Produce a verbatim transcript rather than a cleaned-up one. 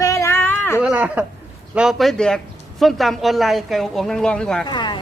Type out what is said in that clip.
เวลา เดี๋ยวเวลา เราไปแดกส้มตำออนไลน์ไก่อบโอ่งนางรองดีกว่า ค่ะ